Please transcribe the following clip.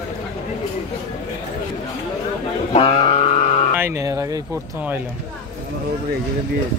আইনে এর আগে প্রথম আইলাম।